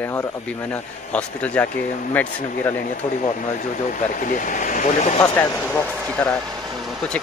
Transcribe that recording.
और अभी मैंने हॉस्पिटल जाके मेडिसिन वगैरह लेनी है थोड़ी बहुत, मतलब जो जो घर के लिए बोले तो first aid box की तरह कुछ एक।